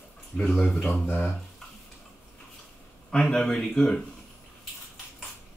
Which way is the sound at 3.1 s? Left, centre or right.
Centre.